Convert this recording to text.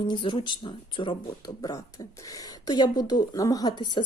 Мені зручно цю роботу брати. То я буду намагатися.